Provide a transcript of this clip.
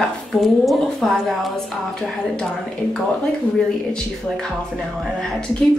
About 4 or 5 hours after I had it done, it got like really itchy for like half an hour, and I had to keep